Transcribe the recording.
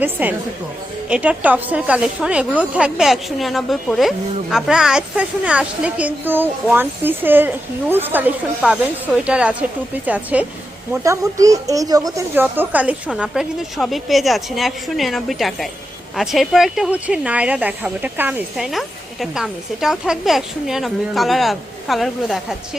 Same. এটা টপসের collection, এগুলো থাকবে 199 করে। আপনারা আয়াত ফ্যাশনে আসলে কিন্তু ওয়ান পিসের হিউজ কালেকশন পাবেন, সোয়েটার আছে, টু পিস আছে, মোটামুটি এই জগতের যত কালেকশন আপনারা কিন্তু সবই পেয়ে যাচ্ছেন 199 টাকায়। আচ্ছা, এরপর একটা হচ্ছে নায়রা দেখাবো, এটা কামিজ তাই না? এটা কামিজ, এটাও থাকবে 199। কালারগুলো দেখাচ্ছি।